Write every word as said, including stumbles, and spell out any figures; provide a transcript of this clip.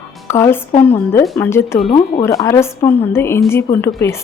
கால் spoon வந்து மஞ்சத்தூளும் ஒரு அரை ஸ்பூன் வந்து இஞ்சி பூண்டு பேஸ்ட்.